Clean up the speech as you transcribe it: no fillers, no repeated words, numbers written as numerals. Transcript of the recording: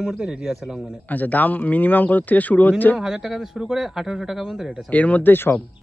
মুহূর্তে রেডি আছে লঙ্গানের। আচ্ছা, দাম মিনিমাম কত থেকে শুরু হচ্ছে? মিনিমাম 1000 টাকা থেকে শুরু করে 1800 টাকা পর্যন্ত রেট আছে। এর মধ্যেই সব।